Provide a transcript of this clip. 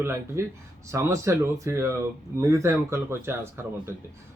లాంటివి సమస్యలు మిగతా ఎముకలకు వచ్చే ఆస్కారం ఉంటుంది.